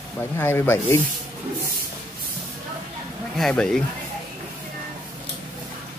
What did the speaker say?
Bánh 27 inch. Bánh 27 inch.